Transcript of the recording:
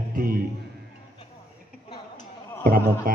Di Pramuka.